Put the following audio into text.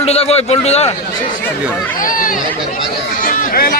পল্টুদা কই? পল্টুদা।